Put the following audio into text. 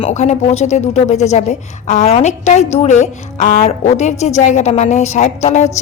ওখানে পৌঁছতে 2টো বেজে যাবে, আর অনেকটাই দূরে। আর ওদের যে জায়গাটা মানে সাহেবতলা হচ্ছে।